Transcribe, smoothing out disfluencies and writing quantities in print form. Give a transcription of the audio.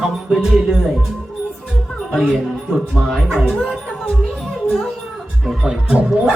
ทำไปเรื่อยๆ เปลี่ยนจุดหมายใหม่ มืดแต่มองไม่เห็นเลยอ่ะ ค่อยๆโอ้โห